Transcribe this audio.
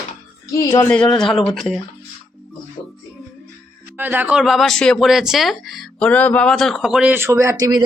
কি? জলে জলে ঢালো উপর থেকে। দেখো ওর বাবা শুয়ে পড়েছে। ওর বাবা তো কখনই শোবে আর টিভি।